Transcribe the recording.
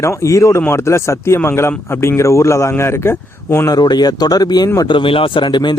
இடம் ஈரோடு மாவட்டத்தில் சத்தியமங்கலம் அப்படிங்கிற ஊரில் தாங்க இருக்குது. ஓனருடைய தொடர்பு எண் மற்றும் விலாசம் ரெண்டுமே.